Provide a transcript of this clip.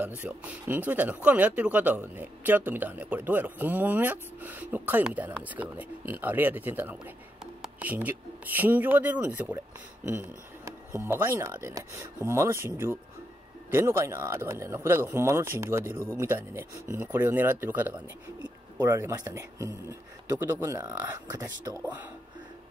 んですよ。うん、そしたらね、他のやってる方はね、チラッと見たらね、これどうやら本物のやつの貝みたいなんですけどね。うん、あれや出てたな、これ。真珠。真珠が出るんですよ、これ。うん。ほんまかいなーってね。ほんまの真珠出んのかいなーって感じでな。これだけほんまの真珠が出るみたいでね。うん、これを狙ってる方がね、おられましたね。うん。独特な形と、